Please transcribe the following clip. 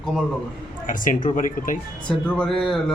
কমলনগর। আর সেন্টুর বাড়ি কোথায়? সেন্টুর বাড়ি।